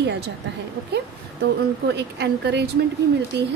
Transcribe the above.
दिया जाता है। ओके, तो उनको एक एनकरेजमेंट भी मिलती है।